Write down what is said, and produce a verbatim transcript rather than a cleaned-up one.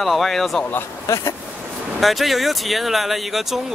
老外也都走了。哎，这又又体现出来了一个中国。